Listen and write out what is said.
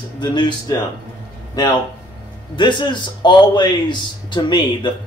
The NuSTEM. Now, this is always, to me, the